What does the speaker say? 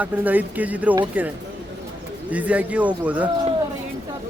4ರಿಂದ 5 KG ಇದ್ರೆ ಓಕೆನೆ, ಈಸಿಯಾಗಿ ಹೋಗ್ಬೋದು.